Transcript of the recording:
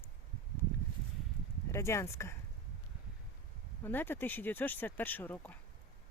Радянська. Монета 1961 року.